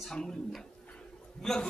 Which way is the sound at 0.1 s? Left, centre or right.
Centre.